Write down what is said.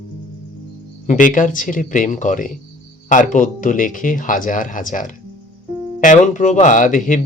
বেকার ছেলে প্রেম করে আর পদ্য লেখে হাজার হাজার, এমন প্রবাদ।